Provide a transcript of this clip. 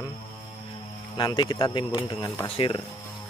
Nanti kita timbun dengan pasir.